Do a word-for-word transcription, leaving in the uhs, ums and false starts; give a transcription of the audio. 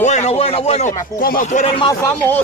Bueno, bueno, bueno, como tú eres el más famoso.